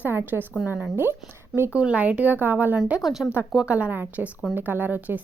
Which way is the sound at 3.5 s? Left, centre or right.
Centre.